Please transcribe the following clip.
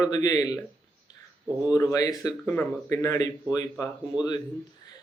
சொல்கிறதுக்கே இல்லை. ஒவ்வொரு வயசுக்கும் நம்ம பின்னாடி போய் பார்க்கும்போது.